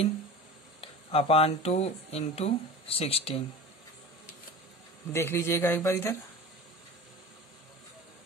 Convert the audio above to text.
Upon 2 into 16। देख लीजिएगा एक बार इधर।